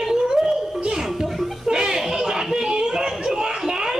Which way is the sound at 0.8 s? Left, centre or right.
Centre.